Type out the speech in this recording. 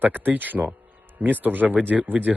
Тактично місто вже.